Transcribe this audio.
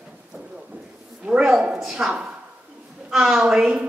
Real tough. Are we?